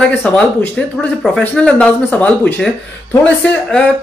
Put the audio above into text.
के सवाल पूछते हैं, थोड़े से प्रोफेशनल अंदाज में सवाल पूछे, थोड़े से।